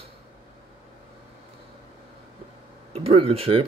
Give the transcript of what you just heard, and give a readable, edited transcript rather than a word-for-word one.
In pretty good shape.